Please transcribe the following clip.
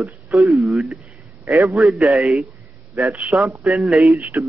With food every day that something needs to